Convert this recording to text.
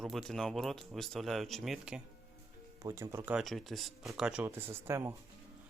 Робити наоборот, виставляючи мітки, потім прокачувати систему.